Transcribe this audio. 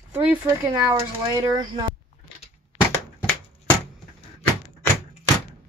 3 freaking hours later. No.